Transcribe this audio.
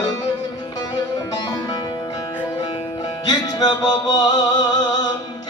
Gitme babam.